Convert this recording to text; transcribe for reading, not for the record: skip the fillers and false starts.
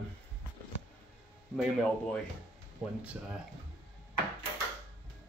Me and my old boy went.